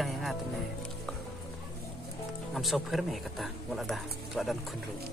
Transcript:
Ïa nga te me. Ngam sngewpher me kata, wat la da ka la don khun ruh.